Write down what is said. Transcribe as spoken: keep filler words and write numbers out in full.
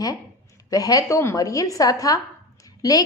है। वह तो मरियल सा था। लेकिन।